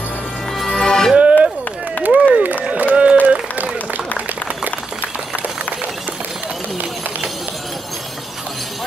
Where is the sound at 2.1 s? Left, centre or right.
Right.